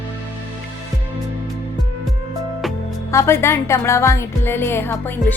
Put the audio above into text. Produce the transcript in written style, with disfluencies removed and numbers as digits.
അപ്പോൾ ഇതാണ് നമ്മളാ വാങ്ങിയിട്ടുള്ള ലേഹം. അപ്പോൾ ഇംഗ്ലീഷ്.